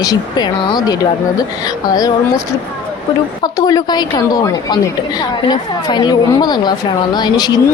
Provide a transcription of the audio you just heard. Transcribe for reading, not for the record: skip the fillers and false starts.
ഇപ്പോഴാണ് ആദ്യമായിട്ട് വരുന്നത്. അതായത് ഓൾമോസ്റ്റ് ഒരു 10 കൊല്ലമൊക്കെ ആയിട്ടാണ് തോന്നുന്നു വന്നിട്ട്. പിന്നെ ഫൈനലി 9ാം ക്ലാസ്സിലാണ് വന്നത്. അതിന് ശേഷം.